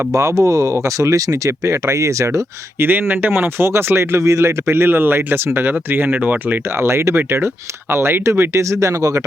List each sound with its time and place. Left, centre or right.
0.1 s speech: right
2.8 s speech: right
6.7 s speech: right